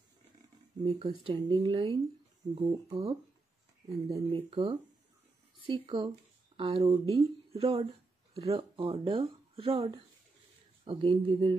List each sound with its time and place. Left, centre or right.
0.8 s speech: centre
4.1 s speech: right